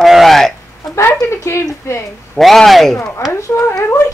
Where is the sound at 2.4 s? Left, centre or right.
Centre.